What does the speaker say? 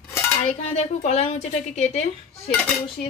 আর এখানে দেখো কলার মোচাটাকে কেটে সেদ্ধ বসিয়ে।